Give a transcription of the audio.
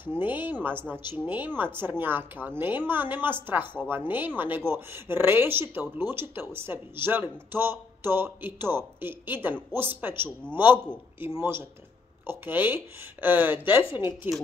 Nema, znači, nema crnjaka, nema strahova, nema, nego rešite, odlučite u sebi. Želim to, to i to. I idem, uspeću, mogu i možete. Ok? Definitivno.